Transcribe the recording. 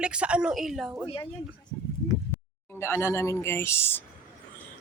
Like sa ano ilaw. Uy, ayan. Yung daanan namin, guys.